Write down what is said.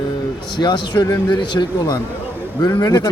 Siyasi söylemleri içerikli olan bölümlerine.